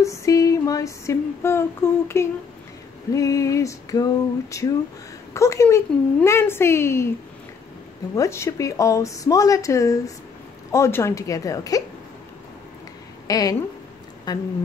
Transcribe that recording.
See my simple cooking, please go to Cooking with Nancy. The words should be all small letters, all joined together, okay? And I'm